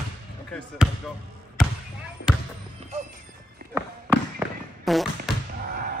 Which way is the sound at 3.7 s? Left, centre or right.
Centre.